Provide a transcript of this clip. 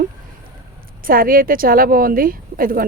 శారీ అయితే చాలా బాగుంది. ఇదిగోండి.